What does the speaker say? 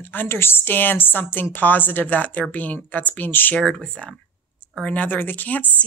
understand something positive that that's being shared with them. Or another, they can't see.